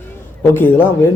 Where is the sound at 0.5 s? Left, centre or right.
Centre.